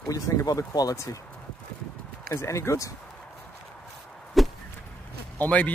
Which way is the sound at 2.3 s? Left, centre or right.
Left.